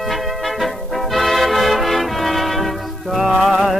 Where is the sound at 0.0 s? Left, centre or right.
Centre.